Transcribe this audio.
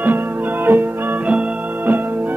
(no speech)